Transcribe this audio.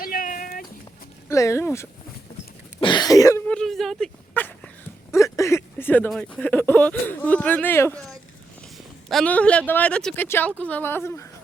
Бля, я не можу. Я не можу взяти. Все, давай. О, зупинив. А ну, Глеб, давай на цю качалку залазимо.